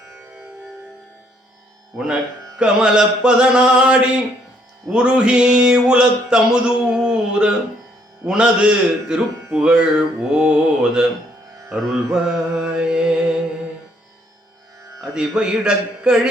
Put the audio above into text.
உனக்கமலப்பதனாடி உருகி உலத்தமுதூர உனது திருப்புகழ் ஓத அருள்வாயே. அதிபயிடக்கழி.